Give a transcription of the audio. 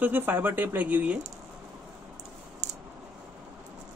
तो इसमें fibre tape लगी हुई है।